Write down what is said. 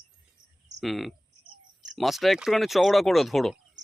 মাছটা একটুখানি চওড়া করে ধরো।